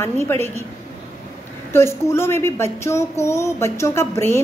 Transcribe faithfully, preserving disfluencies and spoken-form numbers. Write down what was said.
माननी पड़ेगी। तो स्कूलों में भी बच्चों को, बच्चों का ब्रेन।